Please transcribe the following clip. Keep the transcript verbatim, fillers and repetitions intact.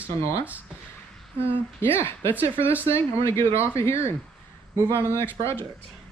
Nonetheless. Uh, yeah, that's it for this thing. I'm gonna get it off of here and move on to the next project.